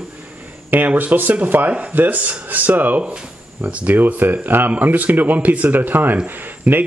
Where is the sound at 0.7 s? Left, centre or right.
Right.